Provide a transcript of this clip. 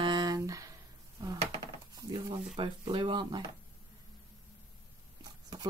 Then oh, the other ones are both blue, aren't they? So